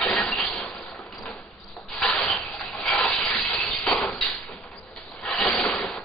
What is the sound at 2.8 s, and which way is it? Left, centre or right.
Hiss, centre.